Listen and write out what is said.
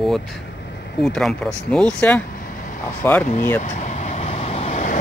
Вот, утром проснулся, а фар нет.